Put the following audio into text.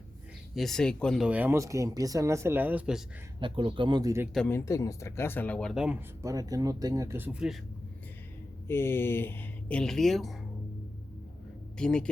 Ese, cuando veamos que empiezan las heladas, pues la colocamos directamente en nuestra casa, la guardamos para que no tenga que sufrir. El riego tiene que